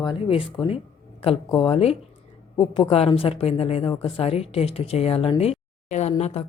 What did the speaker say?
వేసుకొని కలుపుకోవాలి. ఉప్పు కారం సరిపోయిందా లేదా ఒకసారి టేస్ట్ చేయాలండి. ఏదన్నా.